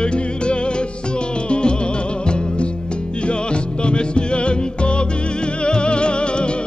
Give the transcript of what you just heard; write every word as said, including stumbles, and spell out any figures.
Regresas y hasta me siento bien.